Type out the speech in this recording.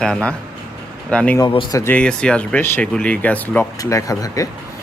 আনা। রানিং অবস্থা যেই এসি আসবে সেগুলি গ্যাস লকড লেখা থাকে।